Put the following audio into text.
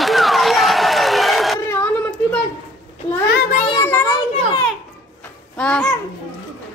हाँ भैया, लड़ाई कर रहे। हाँ।